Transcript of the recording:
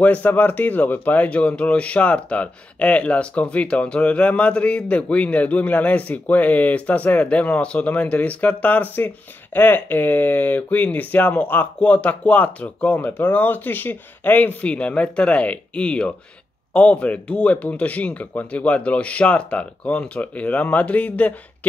Questa partita dopo il pareggio contro lo Shakhtar e la sconfitta contro il Real Madrid, quindi le due milanesi stasera devono assolutamente riscattarsi e quindi siamo a quota 4 come pronostici. E infine metterei io over 2.5 quanto riguarda lo Shakhtar contro il Real Madrid, che